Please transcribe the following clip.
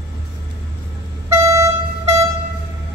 (no speech)